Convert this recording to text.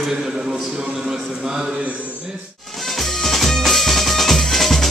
La devoción de nuestra Madre este mes.